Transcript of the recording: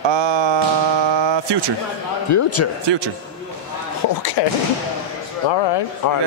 Future. Future? Future. Okay. All right. All right.